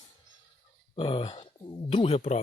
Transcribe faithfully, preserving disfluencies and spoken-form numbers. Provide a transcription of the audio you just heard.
Е, Друге правило.